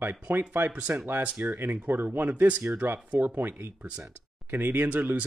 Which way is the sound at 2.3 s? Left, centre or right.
Right.